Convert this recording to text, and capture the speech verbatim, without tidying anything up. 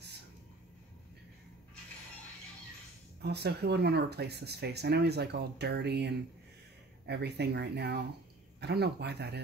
Also, who would want to replace this face? I know he's like all dirty and everything right now. I don't know why that is.